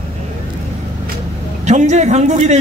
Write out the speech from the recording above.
경제 강국이.